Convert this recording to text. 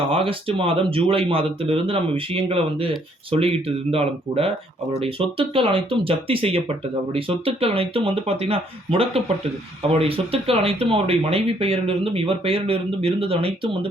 August மாதம் ஜூலை மாதத்திலிருந்து நம்ம விஷயங்களை வந்து சொல்லிக்கிட்டு இருந்தாலும் கூட அவருடைய சொத்துக்கள் அனைத்தும் ஜப்தி செய்யப்பட்டது. அவருடைய சொத்துக்கள் அனைத்தும் வந்து பார்த்தீங்கன்னா முடக்கப்பட்டது. அவருடைய சொத்துக்கள் அனைத்தும் அவருடைய மனைவி பெயரிலிருந்தும் இவர் பெயரிலிருந்தும் இருந்தது அனைத்தும் வந்து.